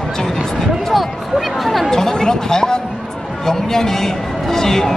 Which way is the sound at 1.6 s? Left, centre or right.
Centre.